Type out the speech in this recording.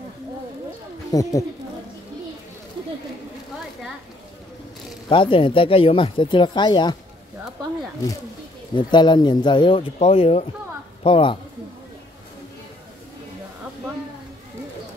Cá thì người ta cái gì mà, cho là cái gì? Người ta là nhận giờ yếu, chỉ bao nhiêu, bao là.